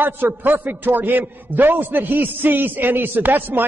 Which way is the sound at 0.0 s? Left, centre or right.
Right.